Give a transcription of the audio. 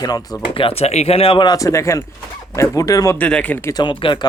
অন্ততপক্ষে। আচ্ছা, এখানে আবার আছে দেখেন বুটের মধ্যে দেখেন কি চমৎকার।